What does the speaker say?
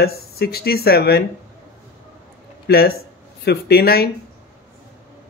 67 plus 59.